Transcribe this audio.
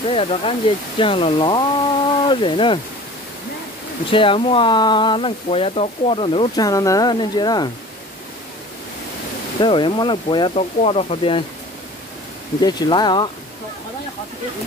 Đây là cái gì cha là ló rồi nữa. Xe mua lần quay to qua rồi nữa cha nó nè nên chưa đó. Thế rồi mua lần quay to qua rồi họ tiền. Cái chỉ lại à.